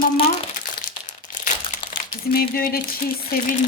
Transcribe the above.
Ama bizim evde öyle çiğ sevilmiyor.